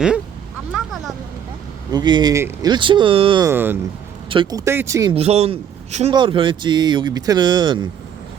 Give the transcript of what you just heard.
응? 안 막아놨는데? 여기 1층은 저희 꼭대기층이 무서운 흉가로 변했지. 여기 밑에는.